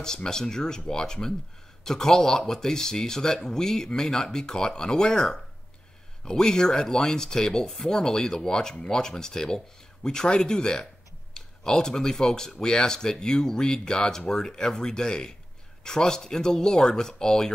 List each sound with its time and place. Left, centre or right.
0.0 s speech: centre